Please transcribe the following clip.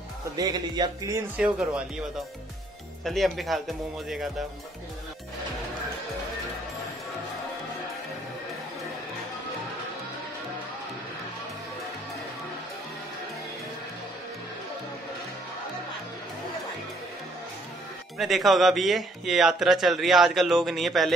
तो देख लीजिए आप, क्लीन सेव करवा लिए, बताओ। चलिए हम भी खा लेते हैं मोमोज एक आधा। आपने देखा होगा अभी ये यात्रा चल रही है, आजकल लोग नहीं है, पहले।